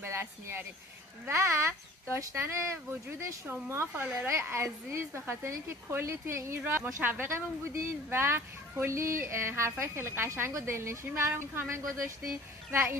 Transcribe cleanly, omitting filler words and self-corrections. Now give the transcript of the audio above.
به دست میاریم و داشتن وجود شما follower ای عزیز، به خاطر اینکه کلی توی این راه مشوقمون بودین و کلی حرفای خیلی قشنگ و دلنشین برامون کامنت گذاشتین و.